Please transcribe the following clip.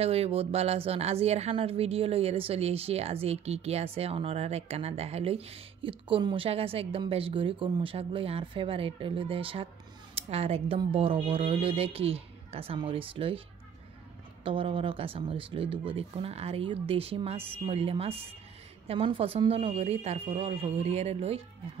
আশা গরি বউত ভালা আছন। আজিয়ার হানার ভিডিও লইয়েরে চলি আইস্যি। আজিয়া কি কি আছে অনরারে এক্কানা দেহাই লই। ইয়ত কলমু শাক আছে, একদম বেশ গরি কলমু শাক লই, আঁর ফেভারিট অইলদে শাক। আর একদম বড় বড় অইলদে কি কাঁচামরিচ লই, অত বড় বড় কাঁচামরিচ লই দুবো দেইক্কো না। আর ইয়ত দেশি মাছ, মইল্যা মাছ তেমন ফছন্দ ন গরি, তারফরও অল্প গরিয়েরে লই। এহন।